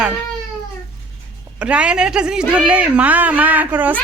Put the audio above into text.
রায়ানের একটা জিনিস ধরলে মা মা করে।